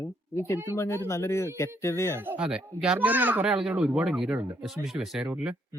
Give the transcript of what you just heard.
ഇത് ശരിക്കും പറഞ്ഞ ഒരു നല്ലൊരു ഗെറ്റ് ആണ്. അതെ, ഗാർഡനിലുള്ള കുറെ ആൾക്കാരോട് ഒരുപാട് നീടുണ്ട്, എസ്പെഷ്യലി വെസ്റ്റ് റോഡിൽ.